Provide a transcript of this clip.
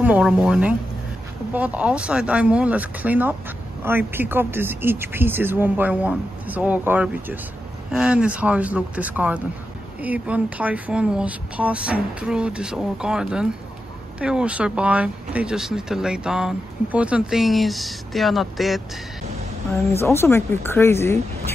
Tomorrow morning. But outside I more or less clean up. I pick up this each pieces one by one. It's all garbages. And it's how it look this garden. Even typhoon was passing through this old garden. They will survive. They just need to lay down. Important thing is they are not dead. And it's also make me crazy.